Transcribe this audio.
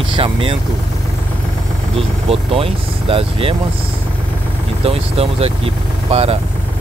Inchamento dos botões das gemas. Então estamos aqui para